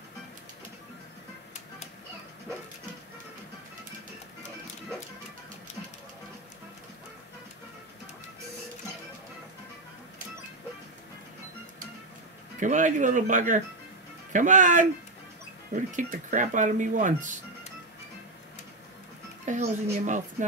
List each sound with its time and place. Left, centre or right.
12.5 s speech: right
19.4 s speech: right